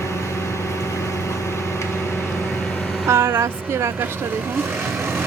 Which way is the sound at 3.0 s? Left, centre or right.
Right.